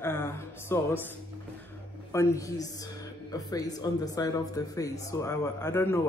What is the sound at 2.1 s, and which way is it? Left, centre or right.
A woman's voice, centre.